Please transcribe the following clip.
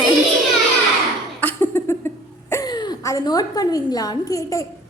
அதை நோட் பண்ணுவீங்களான்னு கேட்டேன்.